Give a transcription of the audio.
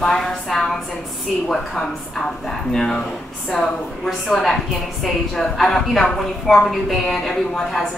Combine our sounds and see what comes out of that. Yeah. So we're still in that beginning stage of, I don't, you know, when you form a new band, everyone has